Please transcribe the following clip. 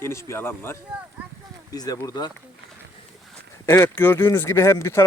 Geniş bir alan var. Biz de burada Evet, gördüğünüz gibi hem bir taraf